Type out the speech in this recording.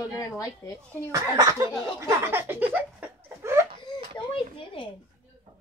And liked it. Can you? I did it. No, I didn't.